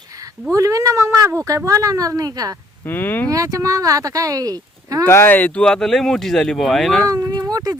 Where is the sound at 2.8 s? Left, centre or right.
Left.